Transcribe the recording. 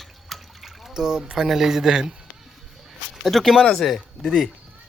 তো ফাইনালি এই যে দেখেন, একটু কিমান আছে দিদি?